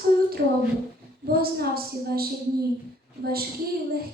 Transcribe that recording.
Утробу, бо знав всі ваші дні, важкі й легкі.